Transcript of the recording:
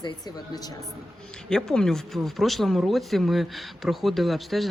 Зайців одночасно. Я пам'ятаю, в прошлому році ми проходили обстеження.